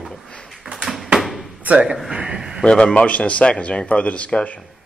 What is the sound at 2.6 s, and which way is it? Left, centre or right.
Speech, left.